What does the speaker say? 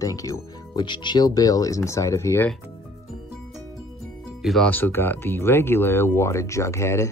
Thank you. Which Chill Bill is inside of here. We've also got the regular Water Jughead.